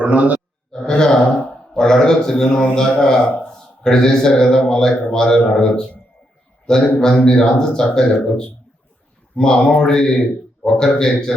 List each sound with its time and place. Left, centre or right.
0.0 s a man's voice: right
0.7 s a sound: centre
1.7 s a man's voice: centre